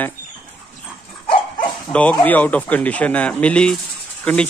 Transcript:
Dog भी out of condition है। मिली condition.